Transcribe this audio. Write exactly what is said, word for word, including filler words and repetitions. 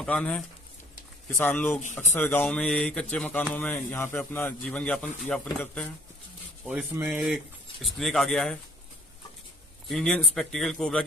मकान है। किसान लोग अक्सर गांव में यही कच्चे मकानों में यहाँ पे अपना जीवन यापन यापन करते हैं। और इसमें एक स्नेक आ गया है, Indian spectacle cobra.